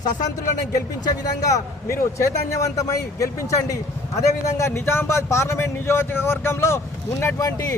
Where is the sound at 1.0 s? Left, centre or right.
Left.